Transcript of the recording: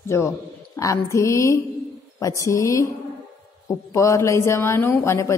જો, આમથી પછી ઉપર લઈ જવાનું અને.